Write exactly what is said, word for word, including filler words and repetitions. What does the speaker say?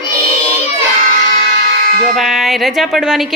જો ભાઈ, રજા પડવાની.